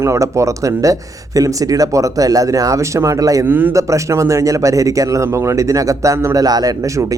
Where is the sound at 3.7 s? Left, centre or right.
Right.